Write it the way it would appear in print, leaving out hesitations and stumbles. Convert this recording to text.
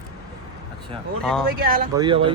اچھا۔ ہور جگو بائی، کی حال آ؟ ودھیا بائی۔